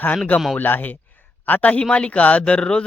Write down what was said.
स्थान गमावलं आहे. आता ही मालिका दररोज.